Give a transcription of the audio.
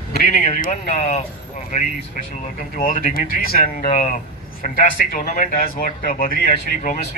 Good evening, everyone. A very special welcome to all the dignitaries and fantastic tournament as what Badri actually promised.